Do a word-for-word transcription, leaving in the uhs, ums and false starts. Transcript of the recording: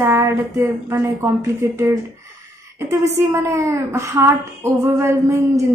Sad, ଏତେ ମାନେ complicated, ଏତେ ବେଶୀ ମାନେ ହାର୍ଟ ଓଭରୱେଲମିଂ।